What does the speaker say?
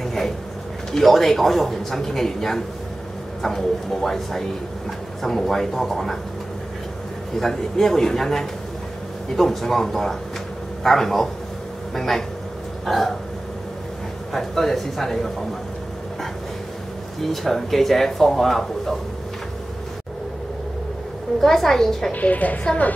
起。而我哋改做紅心傾嘅原因，就無謂細，唔係就無謂多講啦。其實呢一個原因呢，亦都唔想講咁多啦。大家明冇？明唔明？係，多謝先生你呢個訪問。現場記者方海亞報導。唔該晒現場記者，新聞。